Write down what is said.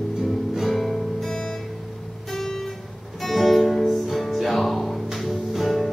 สุดยอด